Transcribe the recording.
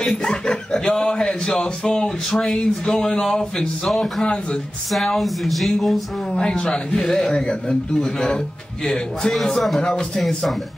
Y'all had y'all phone trains going off and just all kinds of sounds and jingles. I ain't trying to hear that. I ain't got nothing to do with that. Yeah. Teen Summit. How was Teen Summit?